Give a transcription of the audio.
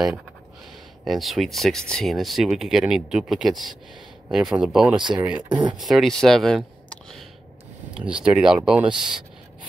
And sweet 16. Let's see if we could get any duplicates here from the bonus area. 37 is $30 bonus.